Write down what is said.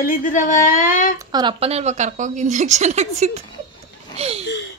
ಅವ್ರ ಅಪ್ಪನ ಹೇಳ್ಬೇಕು ಕರ್ಕೋಗಿ ಇಂಜೆಕ್ಷನ್ ಹಾಕ್ಸಿದ್ದು.